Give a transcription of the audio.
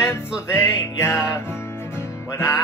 Pennsylvania. When I